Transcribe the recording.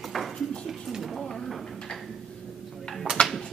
2-6 in the bar.